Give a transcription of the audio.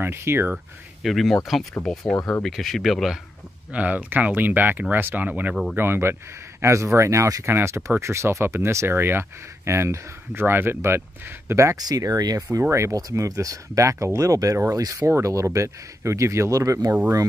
Around here, it would be more comfortable for her because she'd be able to kind of lean back and rest on it whenever we're going. But as of right now, she kind of has to perch herself up in this area and drive it. But the back seat area, if we were able to move this back a little bit, or at least forward a little bit, it would give you a little bit more room.